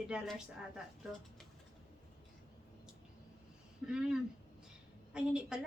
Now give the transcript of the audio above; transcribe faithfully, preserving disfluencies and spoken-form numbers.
Dollars ata to. Mm. Ay, hindi pala.